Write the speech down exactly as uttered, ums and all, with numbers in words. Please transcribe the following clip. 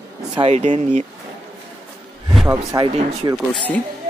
সাইডে নিয়ে সব সাইডে ইনশিওর করছি।